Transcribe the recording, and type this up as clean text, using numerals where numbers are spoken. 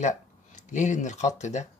لا. ليه؟ لأن الخط ده.